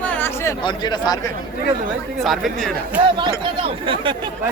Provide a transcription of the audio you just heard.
আর কি এটা সারবেন? ঠিক আছে ভাই, ঠিক আছে। সারবেন নিয়ে এটা।